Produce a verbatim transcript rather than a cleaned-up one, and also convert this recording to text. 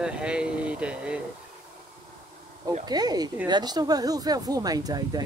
Heide. Oké. Ja. Ja, die is nog wel heel ver voor mijn tijd, denk ik.